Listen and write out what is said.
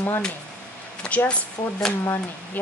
Money, just for the money.